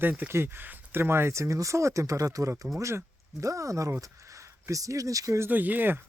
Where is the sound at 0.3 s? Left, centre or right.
Right.